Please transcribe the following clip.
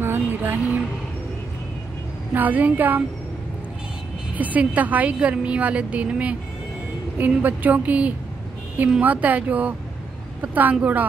रहीम। नाज़रीन कराम, इस इंतहाई गर्मी वाले दिन में इन बच्चों की हिम्मत है जो पतंग उड़ा।